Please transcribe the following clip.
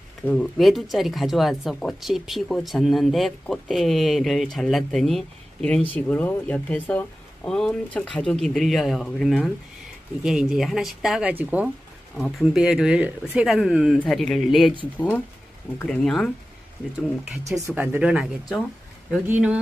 그 외두짜리 가져와서 꽃이 피고 졌는데 꽃대를 잘랐더니 이런 식으로 옆에서 엄청 가족이 늘려요. 그러면 이게 이제 하나씩 따가지고 분배를 세간살이를 내주고 그러면 좀 개체수가 늘어나겠죠. 여기는.